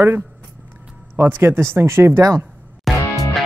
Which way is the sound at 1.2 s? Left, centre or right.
Right.